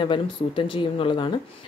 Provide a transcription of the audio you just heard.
വരും സൂത്തൻ ചെയ്യും എന്നുള്ളതാണ്.